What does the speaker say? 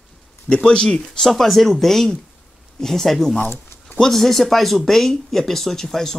Depois de só fazer o bem, recebe o mal. Quantas vezes você faz o bem e a pessoa te faz o